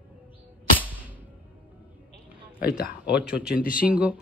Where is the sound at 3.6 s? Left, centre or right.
Left.